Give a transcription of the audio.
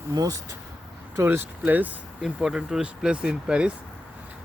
Most tourist place, important tourist place in Paris.